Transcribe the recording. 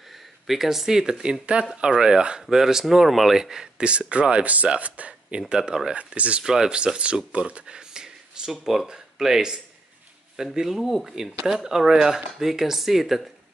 We can see that in that area where is normally this drive shaft, in that area, this is drive shaft support place. When we look in that area, we can see that